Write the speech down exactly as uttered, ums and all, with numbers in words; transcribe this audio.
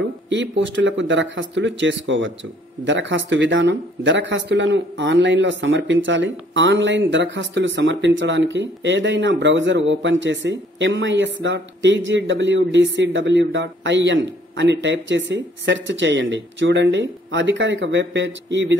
ఈ పోస్టులకు దరఖాస్తులు చేసుకోవచ్చు. దరఖాస్తు విధానం: దరఖాస్తులను ఆన్లైన్లో సమర్పించాలి. ఆన్లైన్ దరఖాస్తులు సమర్పించడానికి ఏదైనా బ్రౌజర్ ఓపెన్ చేసి M I S dot T G W D C W dot I N అని టైప్ చేసి సెర్చ్ చేయండి. చూడండి, అధికారిక వెబ్ పేజ్ ఈ విధంగా.